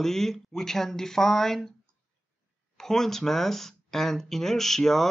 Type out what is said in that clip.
We can define point mass and inertia.